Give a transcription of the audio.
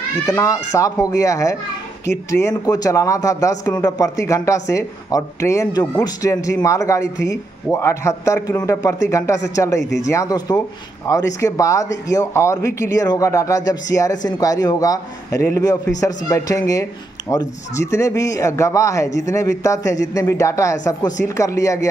इतना साफ हो गया है कि ट्रेन को चलाना था 10 किलोमीटर प्रति घंटा से और ट्रेन जो गुड्स ट्रेन थी, मालगाड़ी थी, वो 78 किलोमीटर प्रति घंटा से चल रही थी। जी हाँ दोस्तों, और इसके बाद ये और भी क्लियर होगा डाटा जब CRS inquiry होगा, रेलवे ऑफिसर्स बैठेंगे और जितने भी गवाह है, जितने भी तथ्य है, जितने भी डाटा है, सबको सील कर लिया गया।